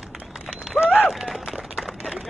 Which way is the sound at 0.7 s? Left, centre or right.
Centre.